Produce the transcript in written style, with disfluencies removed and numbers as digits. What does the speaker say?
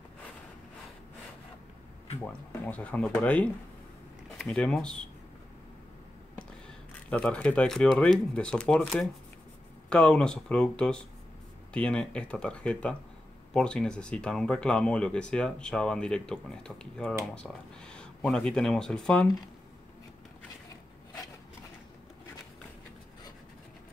Bueno, vamos dejando por ahí. Miremos. La tarjeta de CryoRig de soporte. Cada uno de sus productos tiene esta tarjeta por si necesitan un reclamo o lo que sea, ya van directo con esto aquí. Ahora vamos a ver. Bueno, aquí tenemos el fan.